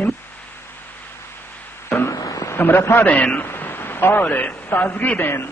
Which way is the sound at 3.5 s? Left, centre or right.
Left.